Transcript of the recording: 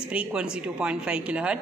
Frequency 2.5 kHz.